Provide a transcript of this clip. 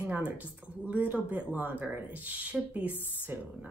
Hang on there just a little bit longer, and it should be soon.